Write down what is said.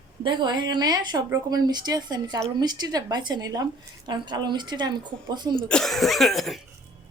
দেখো এখানে সব রকমের মিষ্টি আছে, আমি কালো মিষ্টিটা বাইছে নিলাম, কারণ কালো মিষ্টিটা আমি খুব পছন্দ করি।